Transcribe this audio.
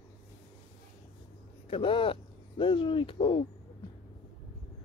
Look at that. That's really cool.